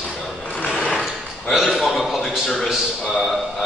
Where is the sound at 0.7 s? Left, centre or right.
Left.